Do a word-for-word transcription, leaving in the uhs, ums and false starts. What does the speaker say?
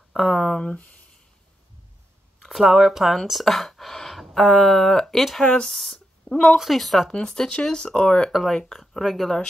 um, flower plant. uh, it has mostly satin stitches or like regular.